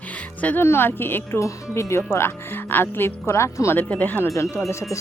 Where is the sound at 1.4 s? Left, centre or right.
Left.